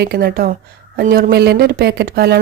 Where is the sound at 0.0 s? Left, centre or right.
Right.